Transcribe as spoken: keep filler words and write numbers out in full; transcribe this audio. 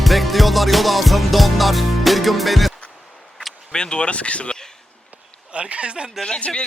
Bekliyorlar yol altında onlar. Bir gün beni Beni duvara sıkıştırdılar. Arkadaşlar neler Hiçbir.